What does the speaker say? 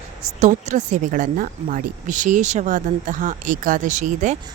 ಸ್ತೋತ್ರ ಸೇವೆಗಳನ್ನು ಮಾಡಿ. ವಿಶೇಷವಾದಂತಹ ಏಕಾದಶಿ ಇದೆ.